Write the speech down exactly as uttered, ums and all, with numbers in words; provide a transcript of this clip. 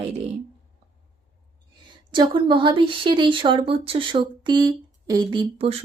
বাইরে। যখন মহাবিশ্বের এই সর্বোচ্চ শক্তি, এই দিব্য।